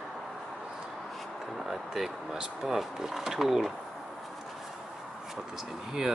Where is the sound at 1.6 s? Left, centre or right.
Centre.